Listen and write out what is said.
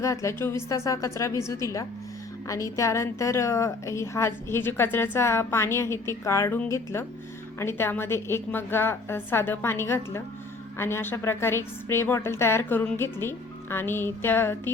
घातला. 24 तास हा कचरा भिजू दिला आणि त्यानंतर हे जे कचऱ्याचा पाणी आहे ते काढून घेतलं आणि त्यामध्ये एक मग्गा साधं पाणी घातलं आणि अशा प्रकारे एक स्प्रे बॉटल तयार करून घेतली आणि ती.